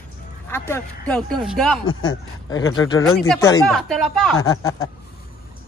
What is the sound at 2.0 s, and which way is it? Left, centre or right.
Speech, centre.